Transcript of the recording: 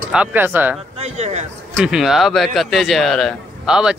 अब कैसा है? अब है कते जहर है अब।